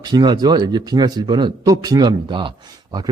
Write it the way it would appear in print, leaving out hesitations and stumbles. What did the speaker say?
빙하죠. 여기 빙하에서 1번은 또 빙하입니다.